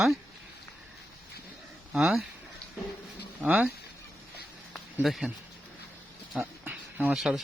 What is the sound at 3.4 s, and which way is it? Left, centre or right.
Speech, centre.